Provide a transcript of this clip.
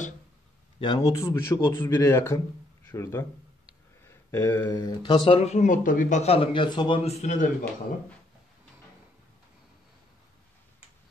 Yani 30,5 31'e yakın şurada. Tasarruflu modda bir bakalım. Gel sobanın üstüne de bir bakalım.